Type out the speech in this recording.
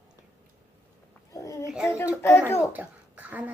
여기 밑에 좀 빼줘. 있죠. 하나.